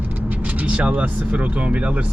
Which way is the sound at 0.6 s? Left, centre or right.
Right.